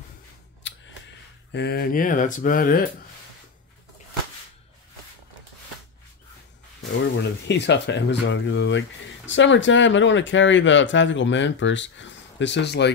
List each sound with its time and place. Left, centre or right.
0.7 s a sound: left
1.5 s speech: left
7.4 s speech: left